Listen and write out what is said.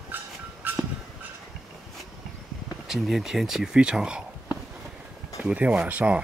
今天天气非常好，昨天晚上。